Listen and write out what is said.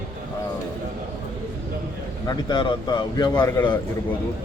ನಡೀತಾ ಇರುವಂಥ ಅವ್ಯವಹಾರಗಳ ಇರ್ಬೋದು.